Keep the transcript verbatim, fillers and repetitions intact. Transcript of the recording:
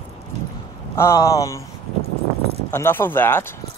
Um, enough of that.